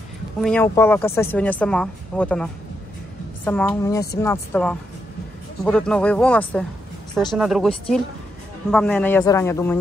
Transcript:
У меня упала коса сегодня сама. Вот она. Сама. У меня 17-го будут новые волосы. Совершенно другой стиль. Вам, наверное, я заранее думаю,